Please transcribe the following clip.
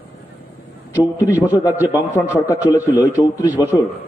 34 বছর রাজ্যে বামফ্রন্ট সরকার চলেছিল, এই 34 বছর।